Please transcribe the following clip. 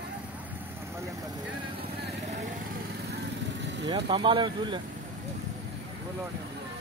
ఏ స్తంభాలేమో చూడలే.